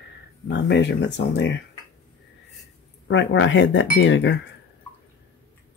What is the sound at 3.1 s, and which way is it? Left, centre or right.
Speech, left.